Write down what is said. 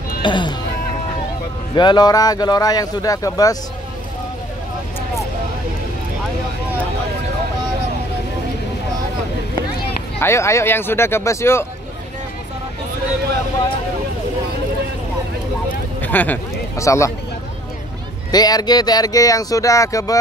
Gelora, Gelora yang sudah ke bus. Ayo, ayo yang sudah ke bus yuk. Masya Allah. TRG, TRG yang sudah ke bus.